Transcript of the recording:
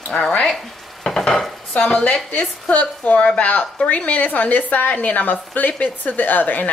All right. So I'm gonna let this cook for about 3 minutes on this side, and then I'm gonna flip it to the other, and